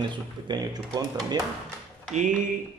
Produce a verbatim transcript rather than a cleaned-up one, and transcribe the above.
Su pequeño chupón también. Y